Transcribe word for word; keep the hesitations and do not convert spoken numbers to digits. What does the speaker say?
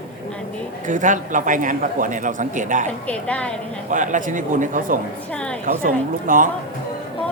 อันนี้ คือถ้าเราไปงานประกวดเนี่ยเราสังเกตได้ สังเกตได้นะคะ ว่าราชินีกุลเนี่ยเขาส่ง ใช่ เขาส่งลูกน้อง เพราะ